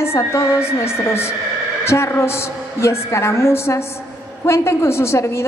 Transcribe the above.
A todos nuestros charros y escaramuzas, cuenten con su servidor.